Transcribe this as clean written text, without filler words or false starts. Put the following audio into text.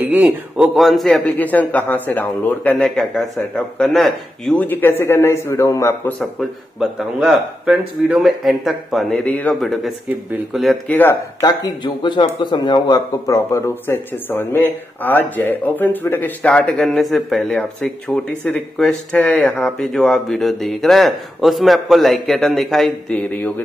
वो कौन सी एप्लीकेशन कहां से डाउनलोड करना है, क्या क्या सेटअप करना है, यूज कैसे करना है, इस वीडियो में आपको सब कुछ बताऊंगा। फ्रेंड्स वीडियो में एंड तक बने रहिएगा, वीडियो के स्किप बिल्कुल मत कीजिएगा ताकि जो कुछ मैं आपको समझाऊं वो आपको प्रॉपर रूप से अच्छे समझ में आ जाए। और फ्रेंड्स वीडियो के स्टार्ट करने से पहले आपसे एक छोटी सी रिक्वेस्ट है, यहाँ पे जो आप वीडियो देख रहे हैं उसमें आपको लाइक के बटन दिखाई दे रही होगी।